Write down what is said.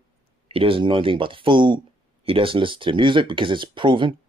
He doesn't know anything about the food. He doesn't listen to the music because it's proven.